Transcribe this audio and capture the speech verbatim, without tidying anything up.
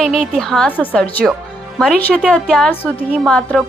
લઈને ઇતિહાસ સર્જ્યો. મરીન ક્ષેત્રે અત્યાર સુધી માત્ર.